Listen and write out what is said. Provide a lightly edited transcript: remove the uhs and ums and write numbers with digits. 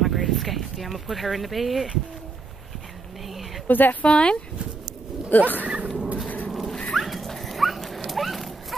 My Great Escape. Yeah, I'm gonna put her in the bed. And then, was that fun? Ugh.